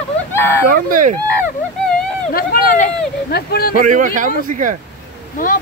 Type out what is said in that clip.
¿Dónde? No es por donde. Por ahí bajamos, hija. No.